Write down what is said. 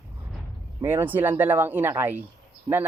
Meron silang dalawang inakay na.